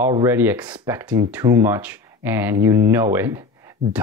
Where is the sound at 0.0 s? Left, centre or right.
Centre.